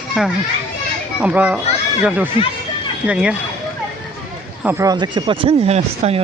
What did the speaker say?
হ্যাঁ, আমরা জানতে পারছি জাঙ্গিয়া। আপনারা দেখতে পাচ্ছেন যে স্থানীয়।